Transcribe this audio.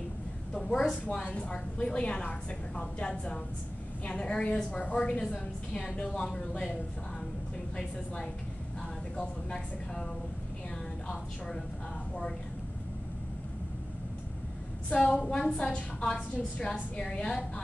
The worst ones are completely anoxic. They're called dead zones. And they're areas where organisms can no longer live, including places like the Gulf of Mexico and offshore of Oregon. So one such oxygen-stressed area